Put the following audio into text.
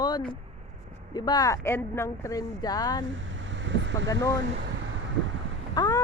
'Di ba? End ng tren dyan. Tapos pag ganon. Ah,